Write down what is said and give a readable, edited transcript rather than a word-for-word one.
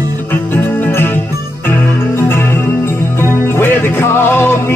Well, they call me.